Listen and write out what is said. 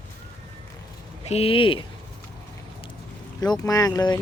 พี่ รกมากเลย